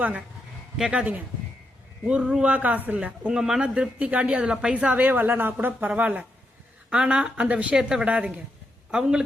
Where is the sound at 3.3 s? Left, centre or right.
Centre; by 5.8 s right.